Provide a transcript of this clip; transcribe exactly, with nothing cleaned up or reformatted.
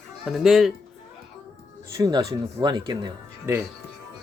근데 내일 수익 날 수 있는 구간이 있겠네요. 내일.